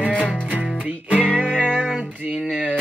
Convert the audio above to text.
The emptiness.